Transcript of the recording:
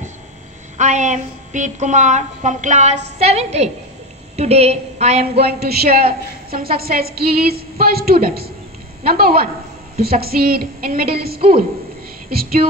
I am Preet Kumar from class 7th A. Today I am going to share some success keys for students. Number 1, to succeed in middle school.